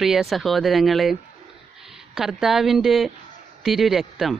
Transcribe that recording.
പ്രിയ സഹോദരങ്ങളെ, കർത്താവിന്റെ തിരുരക്തം.